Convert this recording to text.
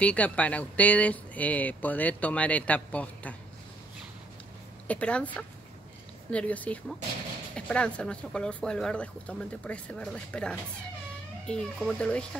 Significa para ustedes poder tomar esta posta? Esperanza, nerviosismo, esperanza. Nuestro color fue el verde justamente por ese verde esperanza. Y como te lo dije.